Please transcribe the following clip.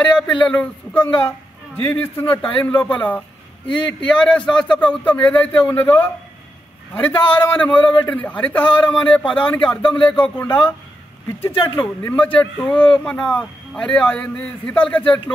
భార్య పిల్లలు సుఖంగా జీవిస్తున్న టైం లోపల ఈ టీఆర్ఎస్ రాష్ట్ర ప్రభుత్వం ఏదైతే ఉన్నదో హరితహారం అని మొదలుపెట్టింది. హరితహారం అనే పదానికి అర్థం లేకోకుండా పిచ్చి చెట్లు, నిమ్మ చెట్టు, మన అరే అయింది సీతాలక చెట్లు.